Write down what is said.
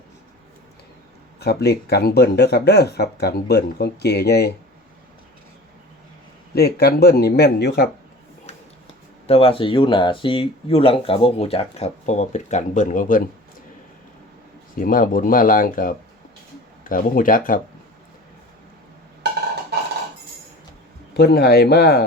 ครับเลขกันเบิ้ลเด้อครับเด้อครับกันเบิ้ลของเจใหญ่ เลขกันเบิ้ลนี่แม่นอยู่ครับ แต่ว่าสิอยู่หน้าสิอยู่หลังก็บ่ฮู้จักครับเพราะว่าเป็นกันเบิ้ลของเพิ่น สิมาบนมาล่างกับ บ่ฮู้จักครับ เพิ่นให้มา